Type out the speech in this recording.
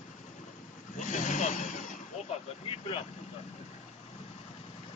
Вот ты сюда, вот так, да, и прям туда.